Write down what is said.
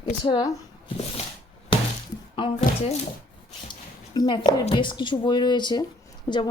এছাড়া আমার কাছে ম্যাথের বেশ কিছু বই রয়েছে, যেমন।